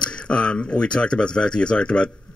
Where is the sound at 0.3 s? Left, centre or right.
Left.